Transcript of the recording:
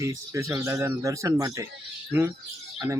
Special દાદાના દર્શન માટે હું અને.